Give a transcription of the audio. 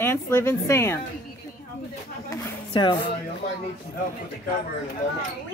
Ants live in sand. So I might need some help with the cover in a moment.